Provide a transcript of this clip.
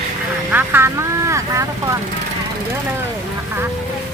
อาหารน่าทานมากนะทุกคนคนเยอะเลยนะคะ